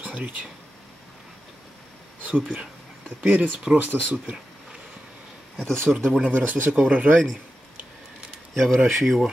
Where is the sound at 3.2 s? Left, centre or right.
Right.